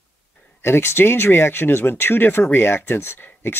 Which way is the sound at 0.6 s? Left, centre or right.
Left.